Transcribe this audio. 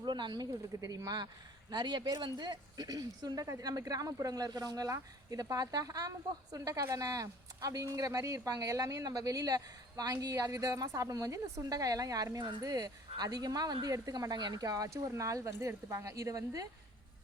எவ்வளோ நன்மைகள் இருக்குது தெரியுமா? நிறைய பேர் வந்து சுண்டைக்காய், நம்ம கிராமப்புறங்களில் இருக்கிறவங்கலாம் இதை பார்த்தா ஆமாம் போ சுண்டைக்காய் தானே அப்படிங்கிற மாதிரி இருப்பாங்க. எல்லாமே நம்ம வெளியில் வாங்கி அது விதமாக சாப்பிடும்போது இந்த சுண்டைக்காயெல்லாம் யாருமே வந்து அதிகமாக வந்து எடுத்துக்க மாட்டாங்க. என்றைக்காச்சும் ஒரு நாள் வந்து எடுத்துப்பாங்க. இதை வந்து.